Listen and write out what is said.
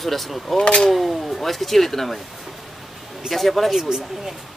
Sudah serut. Oh, es kecil itu namanya. Dikasih apa lagi, Bu? Ini.